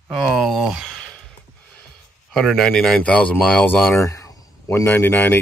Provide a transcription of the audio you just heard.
Oh, 199,000 miles on her. 199,